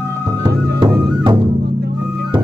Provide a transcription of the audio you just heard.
(no speech)